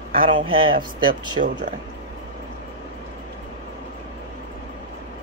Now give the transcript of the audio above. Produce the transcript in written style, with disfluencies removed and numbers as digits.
I don't have stepchildren.